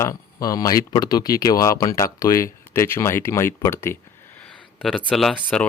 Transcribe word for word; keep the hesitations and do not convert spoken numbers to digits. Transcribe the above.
माहीत पडतो की केव्हा आपण टाकतोय, त्याची माहिती माहीत पडते. तर चला सर्व.